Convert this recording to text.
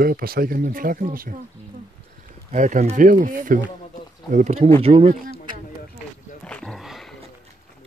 Pastaj i kanë lënë flakën apo si? A e kanë vjedhur edhe për të humbur gjurmët?